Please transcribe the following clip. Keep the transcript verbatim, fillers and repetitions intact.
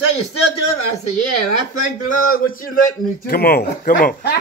So you still doing it? I said, yeah, and I thank the Lord what you let me do. Come on, come on.